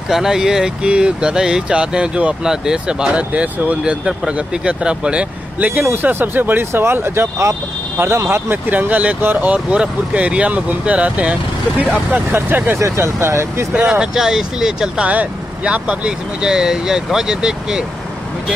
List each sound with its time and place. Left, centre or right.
0.1 s speech: centre; by 8.5 s right
8.6 s speech: right
12.1 s speech: right
12.7 s speech: right
13.7 s speech: centre
15.0 s speech: centre